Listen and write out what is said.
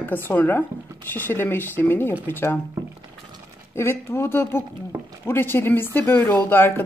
Sonra şişeleme işlemini yapacağım. Evet, bu reçelimiz de böyle oldu arkadaşlar.